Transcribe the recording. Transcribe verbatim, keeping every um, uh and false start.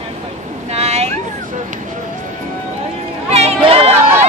Nice.